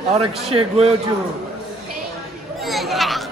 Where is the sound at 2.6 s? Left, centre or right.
Centre.